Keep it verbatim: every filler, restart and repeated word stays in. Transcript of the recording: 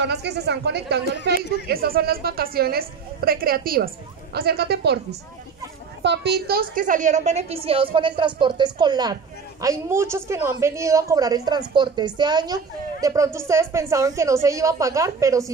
Personas que se están conectando al Facebook, estas son las vacaciones recreativas. Acércate, porfis. Papitos que salieron beneficiados con el transporte escolar. Hay muchos que no han venido a cobrar el transporte este año. De pronto ustedes pensaban que no se iba a pagar, pero sí.